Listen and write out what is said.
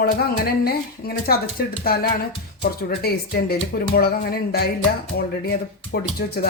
മുളക് അങ്ങനെ തന്നെ ഇങ്ങനെ ചതച്ചെടുത്താലാണ് കുറച്ചുകൂടെ ടേസ്റ്റ്. എൻ്റെ കയ്യിൽ കുരുമുളക് അങ്ങനെ ഉണ്ടായില്ല, ഓൾറെഡി അത് പൊടിച്ചു വെച്ചത്.